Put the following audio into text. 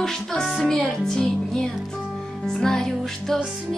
Что смерти нет, знаю, что смерть.